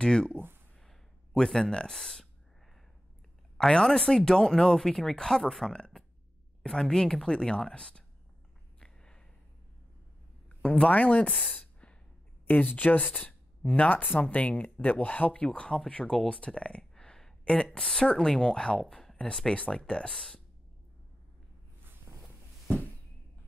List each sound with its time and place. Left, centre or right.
0.0 s speech: centre
1.4 s speech: centre
3.5 s speech: centre
8.7 s a sound: centre
10.8 s speech: left
11.5 s a sound: left
12.7 s speech: left
20.1 s speech: centre